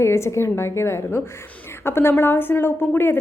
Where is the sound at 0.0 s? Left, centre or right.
Left.